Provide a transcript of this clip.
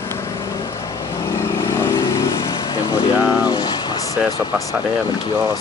Memorial, acesso à passarela, quiosque.